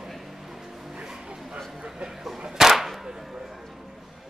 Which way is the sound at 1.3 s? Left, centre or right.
Centre.